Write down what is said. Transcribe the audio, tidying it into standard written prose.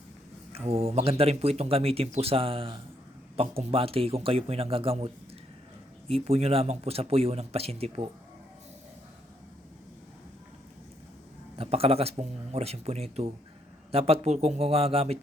O maganda rin po itong gamitin po sa pangkumbate kung kayo po ay nanggagamot. Ipo nyo lamang po sa puyo ng pasyente po. Napakalakas pong orasyon po nito. Dapat po kung gumagamit